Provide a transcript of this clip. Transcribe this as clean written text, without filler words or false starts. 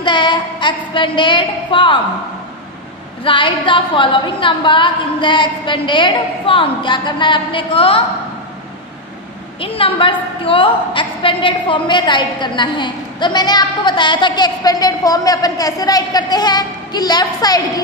The expanded form. Write the following number in the expanded form. क्या करना है अपने को? इन नंबर्स को एक्सपेंडेड फॉर्म में राइट करना है। तो मैंने आपको बताया था कि एक्सपेंडेड फॉर्म में अपन कैसे राइट करते हैं कि लेफ्ट साइड की।